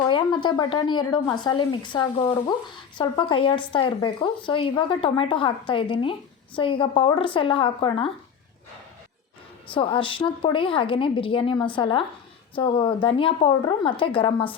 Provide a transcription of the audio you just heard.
Soya ಮತ್ತು ಬಟಾಣಿ ಎರಡು ಮಸಾಲೆ ಮಿಕ್ಸ್ ಆಗೋವರೆಗೂ ಸ್ವಲ್ಪ ಕೈ ಆಡಿಸ್ತಾ ಇರಬೇಕು. ಸೊ ಇವಾಗ ಟೊಮೆಟೊ ಹಾಕ್ತಾಯಿದ್ದೀನಿ. ಸೊ ಈಗ ಪೌಡ್ರಸ್ ಎಲ್ಲ ಹಾಕೋಣ. ಸೊ ಅರ್ಶಿನದ ಪುಡಿ, ಹಾಗೆಯೇ ಬಿರಿಯಾನಿ ಮಸಾಲ, ಸೊ ಧನಿಯಾ ಪೌಡ್ರು ಮತ್ತು ಗರಂ ಮಸಾಲ.